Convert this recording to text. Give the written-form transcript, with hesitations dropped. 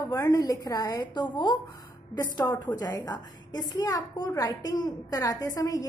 वर्ण लिख रहा है तो वो डिस्टॉर्ट हो जाएगा। इसलिए आपको राइटिंग कराते समय ये